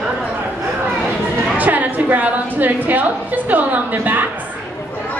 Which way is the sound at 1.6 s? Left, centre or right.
Right.